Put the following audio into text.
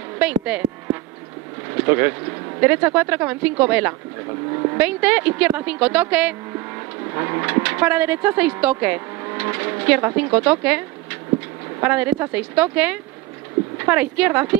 20. ¿Esto qué es? Derecha 4, acaba en 5, vela. 20, izquierda 5, toque. Para derecha 6, toque. Izquierda 5, toque. Para derecha 6, toque. Para izquierda 5.